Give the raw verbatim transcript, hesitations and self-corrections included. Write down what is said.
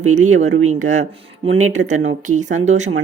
வெளியே வருவீங்க. முன்னேற்றத்தை நோக்கி சந்தோஷமான.